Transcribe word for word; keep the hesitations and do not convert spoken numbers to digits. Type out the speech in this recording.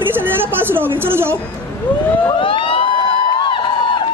के चले जाना, पास रहोगे। चलो जाओ।